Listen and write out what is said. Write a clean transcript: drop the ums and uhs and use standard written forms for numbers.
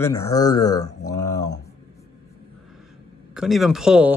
Huerter, wow. Couldn't even pull.